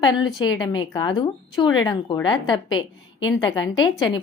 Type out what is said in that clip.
పనులు చేయడమే కాదు, చూడడం కూడా తప్పే. ఇంతకంటే.